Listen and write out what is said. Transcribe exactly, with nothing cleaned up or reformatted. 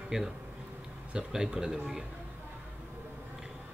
ठीक है ना, सब्सक्राइब करना ज़रूरी है।